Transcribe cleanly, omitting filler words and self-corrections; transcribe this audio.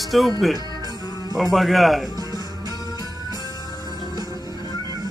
Stupid. Oh my God.